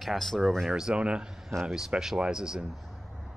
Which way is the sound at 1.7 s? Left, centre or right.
Centre.